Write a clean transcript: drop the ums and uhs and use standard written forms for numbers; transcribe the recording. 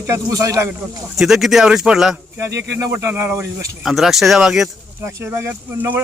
त्यात ऊसाची लागण करतो. तिथं किती ॲव्हरेज पडला? त्यात एकरी 90 टनावर बसले. आणि द्राक्षाच्या बागेत? द्राक्ष बागेत 90.